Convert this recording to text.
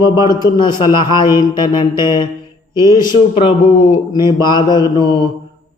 ఇవ్వబడుతున్న సలహా ఏంటనంటే, యేసు ప్రభువు నీ బాధను.